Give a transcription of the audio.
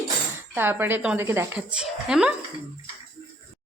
তারপরে তোমাদেরকে দেখাচ্ছি। হ্যাঁ মা।